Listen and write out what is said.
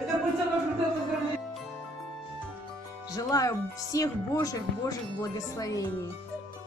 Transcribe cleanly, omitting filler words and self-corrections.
Это будет самое крутое поздравление. Желаю всех божьих благословений.